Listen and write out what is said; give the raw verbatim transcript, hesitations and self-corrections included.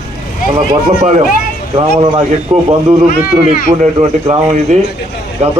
మన గొట్లపాలెం గ్రామంలో నాకు ఎక్కువ బంధువులు, మిత్రులు ఎక్కువ ఉండేటువంటి గ్రామం ఇది. గత.